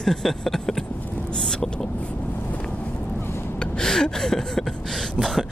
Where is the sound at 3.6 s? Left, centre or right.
Centre.